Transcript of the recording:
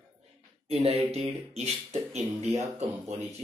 United east India कंपनीची.